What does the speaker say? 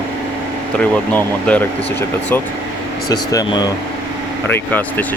3 в одному Derek 1500 з системою Raycast.